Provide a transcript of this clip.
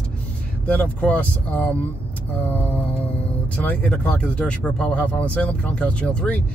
Then, of course, tonight, 8 o'clock is the Derek Shapiro Power Half Hour in Salem, Comcast Channel 3.